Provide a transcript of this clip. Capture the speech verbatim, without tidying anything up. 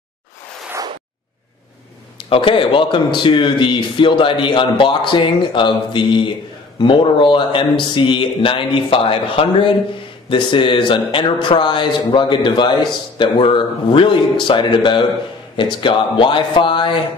Okay, welcome to the Field I D unboxing of the Motorola M C ninety-five hundred. This is an enterprise rugged device that we're really excited about. It's got Wi-Fi,